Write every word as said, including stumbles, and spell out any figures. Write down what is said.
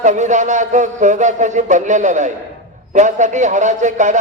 संविधानाचं सहजासहजी बनलेलं नाही. त्यासाठी हाडाचे कायदा.